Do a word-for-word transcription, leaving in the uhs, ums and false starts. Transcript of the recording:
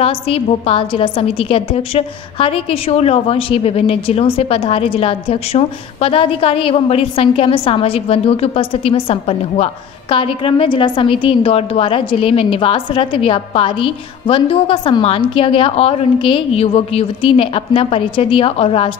भोपाल जिला समिति के अध्यक्ष हरे किशोर लौवंशी, विभिन्न जिलों से पधारे जिला अध्यक्षों, पदाधिकारी एवं बड़ी संख्या में सामाजिक बंधुओं की उपस्थिति में संपन्न हुआ। कार्यक्रम में जिला समिति इंदौर द्वारा जिले में निवासरत व्यापारी बंधुओं का सम्मान किया गया और उनके युवक युवती ने अपना परिचय दिया और राष्ट्र।